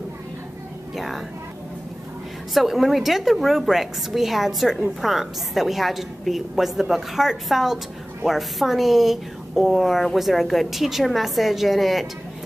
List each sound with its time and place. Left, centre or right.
0.9 s a woman's voice: centre
2.5 s a woman's voice: centre